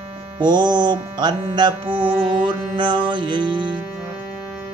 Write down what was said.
Om Annapurnayai.